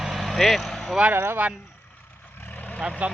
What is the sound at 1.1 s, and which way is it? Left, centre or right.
Speech, right.